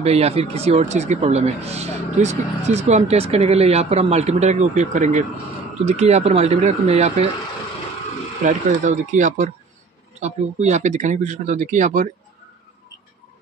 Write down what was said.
है या फिर किसी और चीज़ की प्रॉब्लम है। तो इस चीज़ को हम टेस्ट करने के लिए यहाँ पर हम मल्टीमीटर का उपयोग करेंगे। तो देखिए यहाँ पर मल्टीमीटर को मैं यहाँ पे राइट कर देता हूँ। देखिए यहाँ पर आप लोगों को यहाँ पे दिखाने की कोशिश करता हूँ। देखिए यहाँ पर।